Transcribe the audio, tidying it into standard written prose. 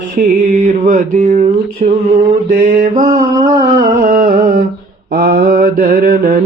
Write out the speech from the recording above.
ఆశీర్వదించుము దేవా, ఆదరణ.